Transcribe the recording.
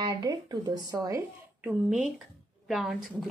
Added to the soil to make plants grow.